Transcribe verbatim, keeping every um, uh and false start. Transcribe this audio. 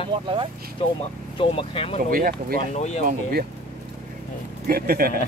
មាត់លើហើយ ចូលមកចូលមកខាំ កវិកវិ នុយ មកកវិ។